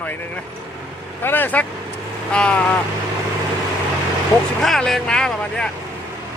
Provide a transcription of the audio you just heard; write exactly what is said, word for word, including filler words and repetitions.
น่อยหนึ่งนะ ถ้าได้สัก อ่า หกสิบห้าแรงม้าประมาณเนี้ย